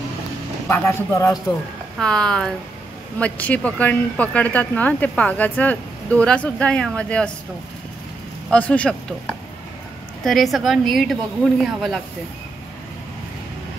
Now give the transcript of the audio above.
पागाचा दोरा असतो. हा, मच्छी पकडतात ना, ते पागाचा दोरा सुद्धा यामध्ये असतो, असू शकतो. तर हे सगळं नीट बघून घ्यावं लागते.